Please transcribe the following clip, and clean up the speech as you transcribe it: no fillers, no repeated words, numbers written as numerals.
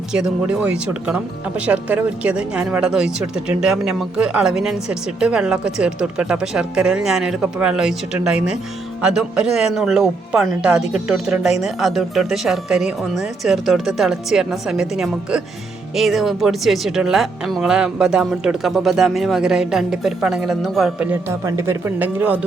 ഉരുക്കിയതും കൂടി ഒഴിച്ചു കൊടുക്കണം. അപ്പോൾ ശർക്കര ഉരുക്കിയത് ഞാനിവിടെ അത് ഒഴിച്ചു കൊടുത്തിട്ടുണ്ട്. അപ്പം നമുക്ക് അളവിനനുസരിച്ചിട്ട് വെള്ളമൊക്കെ ചേർത്ത് കൊടുക്കട്ടെ. അപ്പോൾ ശർക്കരയിൽ ഞാനൊരു കപ്പ് വെള്ളം ഒഴിച്ചിട്ടുണ്ടായിരുന്നു. അതും ഒരു നുള്ള ഉപ്പാണ് കേട്ടോ ആദ്യം ഇട്ട് കൊടുത്തിട്ടുണ്ടായിരുന്നു. അതും ഇട്ട് കൊടുത്ത് ശർക്കര ഒന്ന് ചേർത്ത് കൊടുത്ത് തിളച്ച് വരുന്ന സമയത്ത് നമുക്ക് ഇത് പൊടിച്ച് വെച്ചിട്ടുള്ള നമ്മളെ ബദാം ഇട്ട് കൊടുക്കുക. അപ്പോൾ ബദാമിന് പകരമായിട്ട് അണ്ടിപ്പരിപ്പാണെങ്കിലൊന്നും കുഴപ്പമില്ല കേട്ടോ. അപ്പോൾ അണ്ടിപ്പരിപ്പ് ഉണ്ടെങ്കിലും അതും.